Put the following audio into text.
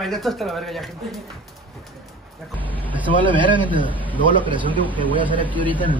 Ya está hasta la verga ya, gente. Esto vale verga, gente. Luego la creación que voy a hacer aquí ahorita en el